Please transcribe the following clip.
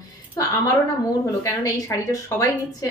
তো আমারও না মন হলো, কেননা এই শাড়িটা সবাই নিচ্ছে।